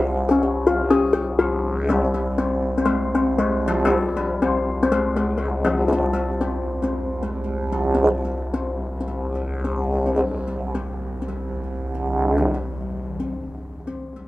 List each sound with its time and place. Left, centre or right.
0.0 s music: right
1.5 s music: centre
1.8 s music: right
12.0 s music: centre